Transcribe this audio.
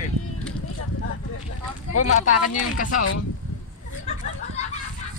Oh, maapakan niyo yung kasa, oh.